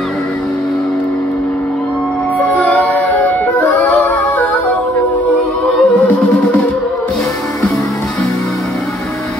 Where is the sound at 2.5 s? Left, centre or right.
Left.